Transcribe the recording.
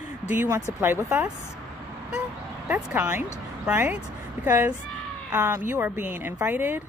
Do you want to play with us? That's kind, right? Because you are being invited.